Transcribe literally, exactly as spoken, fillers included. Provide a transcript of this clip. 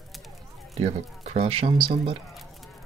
Do you have a crush on somebody?